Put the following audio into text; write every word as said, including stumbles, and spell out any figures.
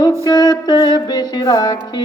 বুকেতে বেশি রাখি।